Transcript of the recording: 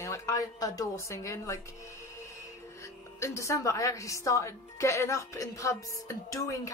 Like, I adore singing. Like, in December I actually started getting up in pubs and doing